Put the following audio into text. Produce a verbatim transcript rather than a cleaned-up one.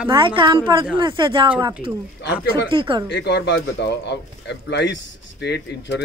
भाई काम पर से जाओ आप, तुम आपके छुट्टी करो। एक और बात बताओ, आप employees state insurance.